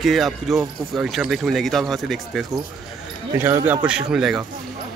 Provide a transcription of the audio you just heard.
कि आपको जो आपको इंस्टाग्राम देखने मिलेगी तो आप वहाँ से देख सकते हैं इसको। इंस्टाग्राम पे आपको डिस्क्रिप्शन मिल जाएगा।